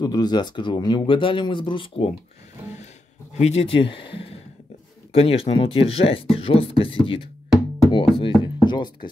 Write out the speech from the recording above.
Тут, друзья, скажу вам, не угадали мы с бруском. Видите, конечно, оно теперь жесть, жестко сидит. О, смотрите, жестко.